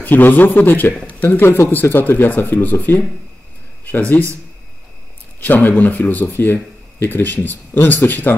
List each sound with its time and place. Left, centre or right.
0.0 s speech: left
1.4 s speech: left
5.4 s speech: left